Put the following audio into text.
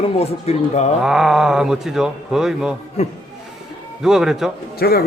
모습들입니다. 아, 멋지죠. 거의 뭐 누가 그랬죠? 제가.